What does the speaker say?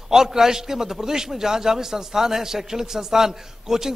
और क्राइस्ट के मध्य प्रदेश में जहां जहां भी संस्थान है, शैक्षणिक संस्थान, कोचिंग।